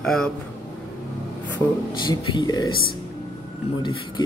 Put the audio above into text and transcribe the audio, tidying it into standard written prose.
App for GPS modification.